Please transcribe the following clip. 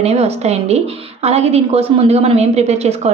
అనేవి వస్తాయండి. అలాగే దీనికోసం ముందుగా మనం ఏం ప్రిపేర్ చేసుకోవాలి?